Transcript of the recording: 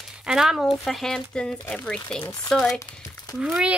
And I'm all for Hamptons everything. So really